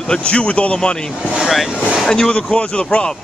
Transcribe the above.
A Jew with all the money. Right. And you were the cause of the problem.